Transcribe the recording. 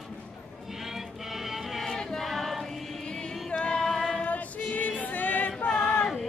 Niente nella vita ci separa.